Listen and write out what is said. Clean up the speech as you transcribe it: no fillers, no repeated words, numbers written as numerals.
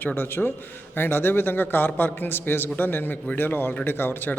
చూడొచ్చు. అండ్ అదేవిధంగా car parking space కూడా నేను మీకు వీడియోలో ఆల్రెడీ కవర్ చేయడం.